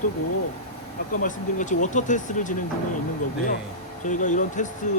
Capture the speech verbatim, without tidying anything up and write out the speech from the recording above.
뜨고 아까 말씀드린 같이 water test를 진행 중에 있는 거고요. 네. 저희가 이런 테스트.